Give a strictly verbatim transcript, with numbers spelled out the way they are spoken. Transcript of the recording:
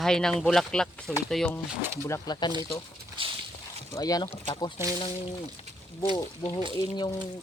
Bahay ng bulaklak. So ito yung bulaklakan dito. So ayan oh, tapos na nilang bu buhuin yung.